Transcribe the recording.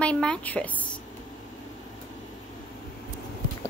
My mattress.